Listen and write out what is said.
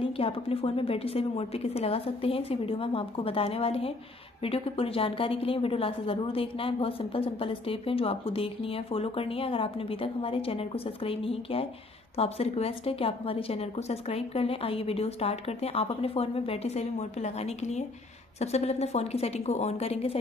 कि आप अपने फ़ोन में battery saving mode पे कैसे लगा सकते हैं, इसी वीडियो में हम आपको बताने वाले हैं। वीडियो की पूरी जानकारी के लिए वीडियो लास्ट से ज़रूर देखना है। बहुत simple simple step हैं जो आपको देखनी है, फॉलो करनी है। अगर आपने अभी तक हमारे चैनल को सब्सक्राइब नहीं किया है तो आपसे रिक्वेस्ट है कि आप हमारे चैनल को सब्सक्राइब कर लें। आइए वीडियो स्टार्ट करते हैं। आप अपने फ़ोन में battery saving mode पर लगाने के लिए सबसे पहले अपने फ़ोन की सेटिंग को ऑन करेंगे।